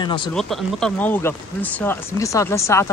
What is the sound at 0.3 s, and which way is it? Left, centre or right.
Speech, centre.